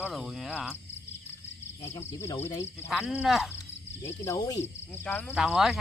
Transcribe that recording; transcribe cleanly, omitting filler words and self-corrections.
Có đùi này đó hả? Nghe trong chỉ cái đùi đi. Cái cánh đó. Vậy cái đùi. Tao mới.